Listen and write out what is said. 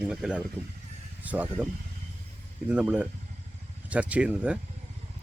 നിങ്ങൾക്കെല്ലാവർക്കും സ്വാഗതം. ഇന്ന് നമ്മൾ ചർച്ച ചെയ്യുന്നത്